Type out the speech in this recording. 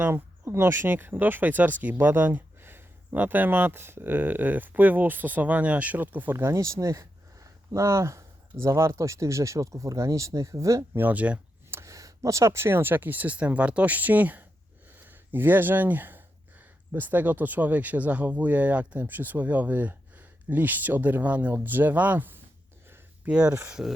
Nam odnośnik do szwajcarskich badań na temat wpływu stosowania środków organicznych na zawartość tychże środków organicznych w miodzie. No, trzeba przyjąć jakiś system wartości i wierzeń. Bez tego to człowiek się zachowuje jak ten przysłowiowy liść oderwany od drzewa. Pierw